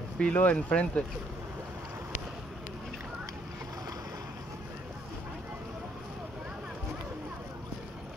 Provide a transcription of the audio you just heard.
Filo enfrente.